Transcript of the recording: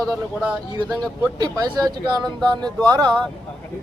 సోదరులు కూడా ఈ విధంగా కొట్టి పైశాచిక ఆనందాన్ని ద్వారా.